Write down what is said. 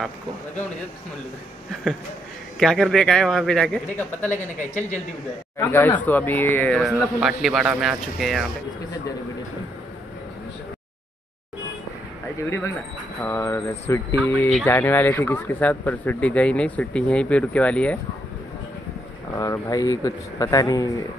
आपको क्या करने का है वहाँ पे जाके? का पता लगाने का है, चल जल्दी उधर। गाइस तो अभी पाटलीपाड़ा में आ चुके हैं यहाँ पे। इसके साथ जा रहे वीडियो। और छुट्टी जाने वाले थे किसके साथ, पर छुट्टी गई नहीं, छुट्टी यहीं पे रुके वाली है। और भाई कुछ पता नहीं।